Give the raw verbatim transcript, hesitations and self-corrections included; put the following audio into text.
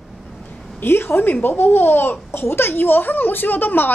咦，海綿寶寶喎，好得意喎！香港好少有得賣。